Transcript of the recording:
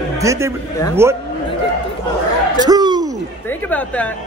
Did they? Yeah. What? Two! Think about that.